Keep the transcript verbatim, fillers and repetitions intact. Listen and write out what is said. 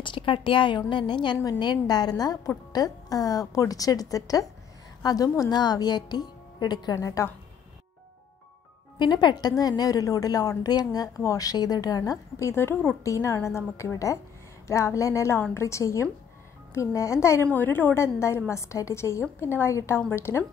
ഇച്ചിരി കട്ടിയായതുകൊണ്ട് തന്നെ ഞാൻ മുന്നേ ഉണ്ടായിരുന്ന പുട്ട് പൊടിച്ചെടുത്തിട്ട് അതും ഒന്ന് ആവിയാറ്റി എടുക്കുകയാണ് കേട്ടോ. പിന്നെ പെട്ടെന്ന് തന്നെ ഒരു ലോഡ് ലോണ്ട്രി അങ്ങ് വാഷ് ചെയ്തിടുകയാണ്. അപ്പോൾ ഇതൊരു റുട്ടീനാണ് നമുക്കിവിടെ. രാവിലെ തന്നെ ലോണ്ട്രി ചെയ്യും. പിന്നെ എന്തായാലും ഒരു ലോഡ് എന്തായാലും മസ്റ്റായിട്ട് ചെയ്യും. പിന്നെ വൈകിട്ടാകുമ്പോഴത്തേനും.